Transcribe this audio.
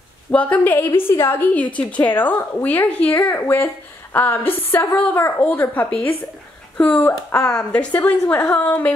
Welcome to ABCDoggy YouTube channel. We are here with just several of our older puppies who their siblings went home.